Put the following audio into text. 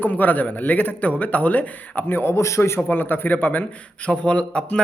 এরকম করা যাবে না, লেগে থাকতে হবে, তাহলে আপনি অবশ্যই সফলতা ফিরে পাবেন। সফল আপনার।